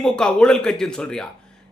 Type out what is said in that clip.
திமுக ஊழல் கட்சின்னு சொல்றியா?